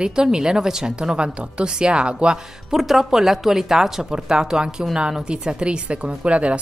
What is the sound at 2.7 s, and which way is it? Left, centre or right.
A woman's voice, centre.